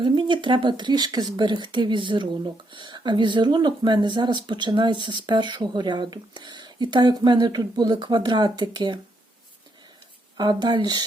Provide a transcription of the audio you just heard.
Але мені треба трішки зберегти візерунок. А візерунок в мене зараз починається з першого ряду. І так як в мене тут були квадратики, а далі